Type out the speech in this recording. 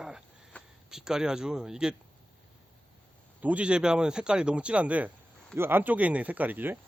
빛깔이 아주, 이게 노지 재배하면 색깔이 너무 진한데 이 안쪽에 있는 색깔이, 그죠?